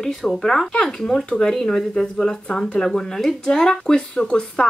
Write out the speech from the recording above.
Sopra è anche molto carino, vedete, è svolazzante, la gonna leggera. Questo costava